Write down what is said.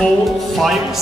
4, 5.